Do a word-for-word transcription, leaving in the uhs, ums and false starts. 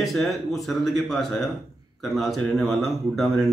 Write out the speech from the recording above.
है वो सरहद के पास आया, करनाल से रहने वाला, हुड्डा में रहने।